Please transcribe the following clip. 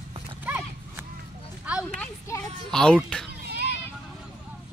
Out.